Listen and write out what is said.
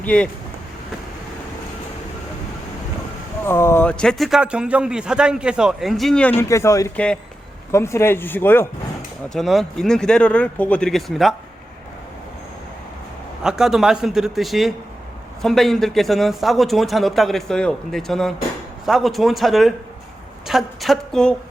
이게 제트카 경정비 사장님께서, 엔지니어님께서 이렇게 검수를 해주시고요. 저는 있는 그대로를 보고 드리겠습니다. 아까도 말씀드렸듯이 선배님들께서는 싸고 좋은 차는 없다 그랬어요. 근데 저는 싸고 좋은 차를 찾고